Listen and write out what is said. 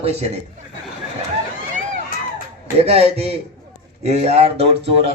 पैसे नाहीत. हे काय ते हे अर्धवट चोर.